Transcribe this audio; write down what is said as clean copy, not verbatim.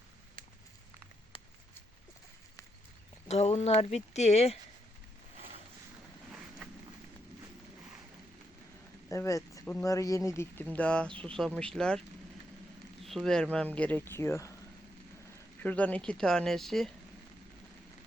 Kavunlar bitti. Evet, bunları yeni diktim, daha susamışlar. Su vermem gerekiyor. Şuradan iki tanesi.